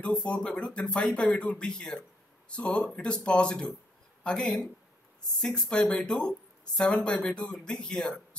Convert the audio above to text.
2, 4 pi by 2, then 5 pi by 2 will be here. So it is positive. Again 6 pi by 2, 7 pi by 2 will be here.